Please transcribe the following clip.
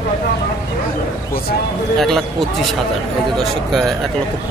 1,25,000। এই যে দর্শক, 1 লক্ষ।